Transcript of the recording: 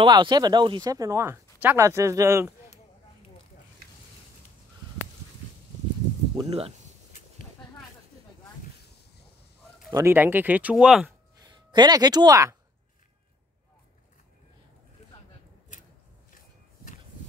Nó bảo xếp ở đâu thì xếp cho nó à? Chắc là uốn lượn. Nó đi đánh cái khế chua. Khế này khế chua à?